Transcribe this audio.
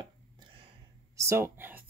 So,